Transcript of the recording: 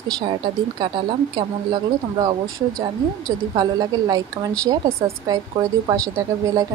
সারাটা দিন কাটালাম। কেমন লাগলো তোমরা অবশ্যই জানিও। যদি ভালো লাগে like, comment, share আর সাবস্ক্রাইব করে দিও। পাশে থাকা বেল আইকন।